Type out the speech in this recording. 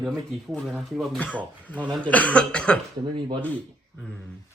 เหลือไม่กี่คู่เลยนะที่ว่ามีกรอบนอกนั้นจะไม่มี body อืม